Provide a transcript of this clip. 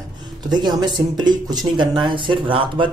तो देखिए, हमें सिंपली कुछ नहीं करना है, सिर्फ रात भर।